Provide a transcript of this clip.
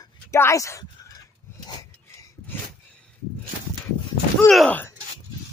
Guys. Ugh.